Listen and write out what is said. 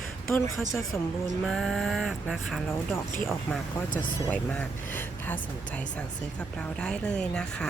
ต้นเขาจะสมบูรณ์มากนะคะ แล้วดอกที่ออกมาก็จะสวยมาก ถ้าสนใจสั่งซื้อกับเราได้เลยนะคะ